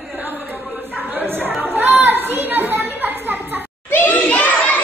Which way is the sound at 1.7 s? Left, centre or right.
Right.